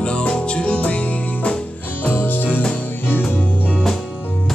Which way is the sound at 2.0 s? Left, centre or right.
Left.